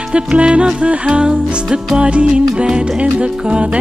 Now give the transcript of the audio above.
The plan of the house, the body in bed, and the car.